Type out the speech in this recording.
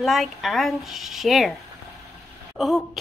Like and share. Okay.